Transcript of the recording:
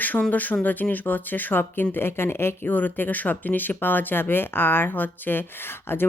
সুন্দর সুন্দর জিনিস হচ্ছে সব কিন্তু এখানে 1 ইউরো থেকে সব জিনিসই পাওয়া যাবে। আর হচ্ছে।